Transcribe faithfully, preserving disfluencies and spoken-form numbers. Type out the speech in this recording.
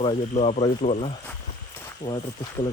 ప్రాజెక్టులు, ఆ ప్రాజెక్టుల వల్ల వాటర్ పుష్కలంగా.